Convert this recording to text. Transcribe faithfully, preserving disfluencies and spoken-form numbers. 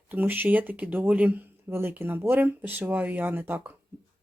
Тому що є такі доволі великі набори. Вишиваю я не так.